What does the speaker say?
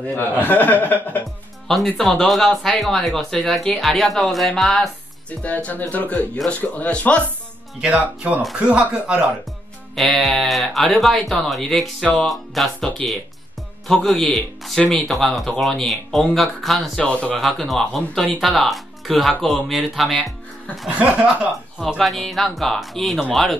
本日も動画を最後までご視聴いただきありがとうございます。 Twitter やチャンネル登録よろしくお願いします。池田、今日の空白あるある。アルバイトの履歴書を出すとき、特技、趣味とかのところに音楽鑑賞とか書くのは本当にただ空白を埋めるため。他になんかいいのもある。